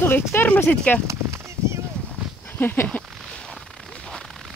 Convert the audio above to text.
Tuli. Törmäsitkö?